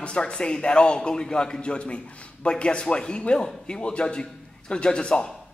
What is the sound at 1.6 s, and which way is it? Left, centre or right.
Speech, left.